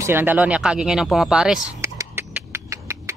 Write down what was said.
Silang dalawa ni Akagi ngayon ang pumapares.